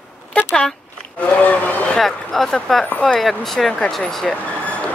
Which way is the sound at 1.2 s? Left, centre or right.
Left.